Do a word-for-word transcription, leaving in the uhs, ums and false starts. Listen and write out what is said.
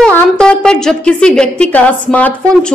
तो आमतौर पर जब किसी व्यक्ति का स्मार्टफोन।